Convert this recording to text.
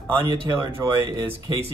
Anya Taylor-Joy is Casey.